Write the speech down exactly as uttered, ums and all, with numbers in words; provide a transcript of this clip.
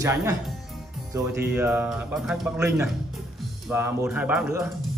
Chánh này, rồi thì uh, bác khách bác Linh này và một hai bác nữa.